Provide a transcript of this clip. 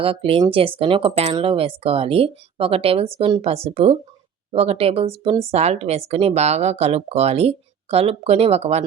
బాగా క్లీన్ చేసుకొని ఒక ప్యాన్లో వేసుకోవాలి. 1 టేబుల్ స్పూన్ పసుపు, 1 table spoon salt వేసుకొని బాగా కలుపుకోవాలి. కలుపుకొని ఒక 1